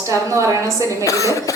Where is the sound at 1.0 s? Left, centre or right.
Left.